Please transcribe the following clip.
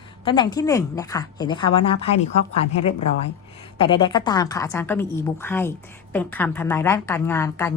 ตำแหน่งที่1นะคะเห็นไหมคะว่าหน้าไพ่มีข้อความให้เรียบร้อย แต่ใดๆก็ตามค่ะอาจารย์ก็มีอีบุ๊กให้ เป็นคำทำนายด้านการงานการ